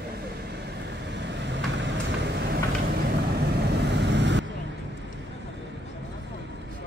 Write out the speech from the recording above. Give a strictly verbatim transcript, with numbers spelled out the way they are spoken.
(no speech)